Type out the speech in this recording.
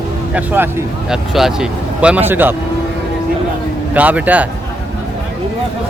180। 180। কয় মাসের গাব? গাব এটা?